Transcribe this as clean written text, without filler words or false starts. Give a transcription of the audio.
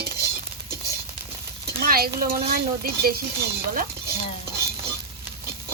মা, এগুলো মনে হয় নদীর দেশি চিংড়ি বলো? হ্যাঁ।